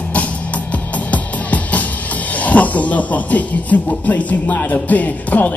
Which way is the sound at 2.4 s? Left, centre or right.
Left.